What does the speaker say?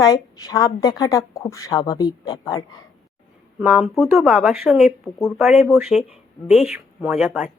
সাপ দেখাটা খুব স্বাভাবিক ব্যাপার। মাম্পু তো বাবার সঙ্গে পুকুর পাড়ে বসে বেশ মজা পাচ্ছে।